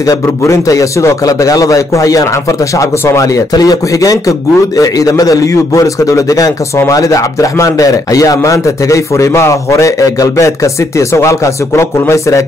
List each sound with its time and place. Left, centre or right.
0.0 s speech: left
8.4 s a man's voice: left